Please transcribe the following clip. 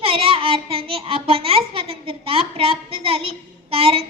खऱ्या अर्थाने आपणास स्वतंत्रता प्राप्त झाली, कारण.